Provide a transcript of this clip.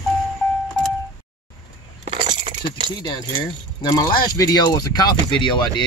Set the key down here. Now my last video was a coffee video I did.